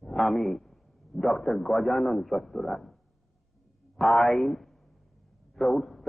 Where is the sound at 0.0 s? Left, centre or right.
Centre.